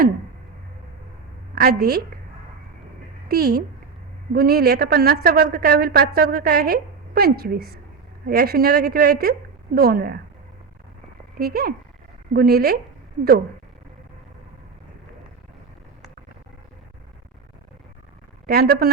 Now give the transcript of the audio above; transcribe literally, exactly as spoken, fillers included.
अधिक तीन गुणिले, आता पन्नासचा वर्ग काय होईल? पाचचा वर्ग काय आहे? पंचवीस. या शून्याला किती वेळा येतील? दोन वेळा. ठीक आहे, गुणिले दोन. त्यानंतर पुन्हा.